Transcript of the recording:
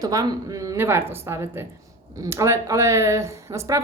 То вам не варто ставити. Але насправді.